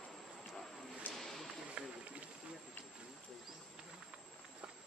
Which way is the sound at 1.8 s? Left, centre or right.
Right.